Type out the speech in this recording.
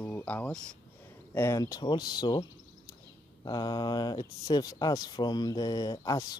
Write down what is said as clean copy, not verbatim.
Hours, and also it saves us from the us.